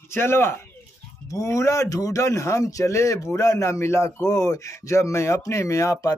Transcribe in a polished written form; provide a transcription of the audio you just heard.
चलवा बुरा ढूंढन हम चले, बुरा ना मिला कोई, जब मैं अपने में आपा।